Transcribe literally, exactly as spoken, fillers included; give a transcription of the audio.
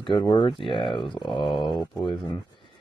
Good words? Yeah, it was all poison.